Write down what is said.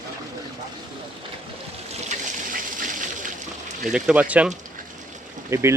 এই দেখতে পাচ্ছেন এই।